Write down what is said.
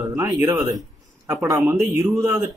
20. அப்போ நாம் வந்து 20வது.